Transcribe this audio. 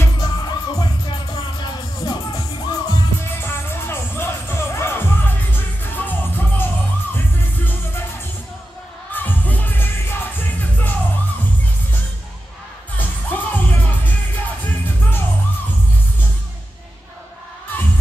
But wait, got a rhyme out of the show. You know why, man? I don't know. Let's go. Everybody sing the song. Come on. It takes two to make it. We wanna hear y'all sing the song. Come on, y'all. Hear y'all sing the song.